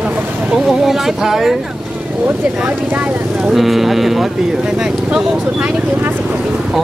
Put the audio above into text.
องค์สุดท้าย โอ้700 ปีได้แล้ว องค์สุดท้าย700 ปีเหรอ ไม่ เพราะองค์สุดท้ายนี่คือ50กว่าปี